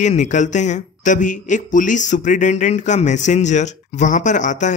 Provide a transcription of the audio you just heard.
निकलते हैं। तभी एक पुलिस सुपरिटेंडेंट का मैसेंजर वहां पर आता है।